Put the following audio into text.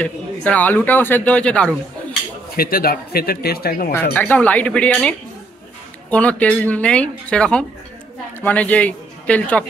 তার আলুটাও সেদ্ধ হয়েছে দারুণ, খেতে টেস্ট একদম অসাধারণ। একদম লাইট বিরিয়ানি, কোনো তেল নেই সেরকম, মানে যেই তেল চপ।